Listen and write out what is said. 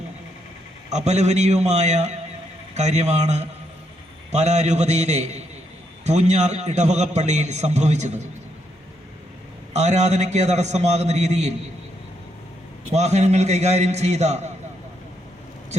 അപലപനീയവുമായ കാര്യമാണ് പാലാരൂപതയിലെ പൂഞ്ഞാർ ഇടവകപ്പള്ളിയിൽ സംഭവിച്ചത്. ആരാധനയ്ക്ക് തടസ്സമാകുന്ന രീതിയിൽ വാഹനങ്ങൾ കൈകാര്യം ചെയ്ത.